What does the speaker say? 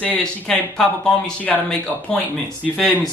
Said she can't pop up on me. She gotta make appointments. You feel me?